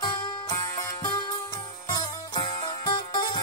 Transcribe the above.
(no speech)